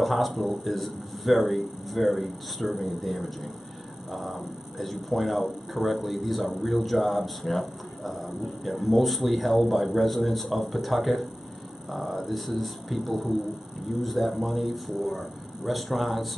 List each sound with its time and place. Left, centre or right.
0.0 s speech: centre